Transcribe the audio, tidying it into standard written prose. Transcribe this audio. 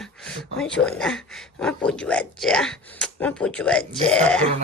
আমার সোনা, আমার পুচু বাচ্চা, আমার পুচু বাচ্চা।